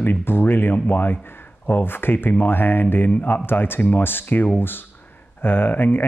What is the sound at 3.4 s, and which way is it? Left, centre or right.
Speech, left.